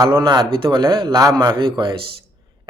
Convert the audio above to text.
ভালো না আরবিতে বলে লা মাফি কয়েস।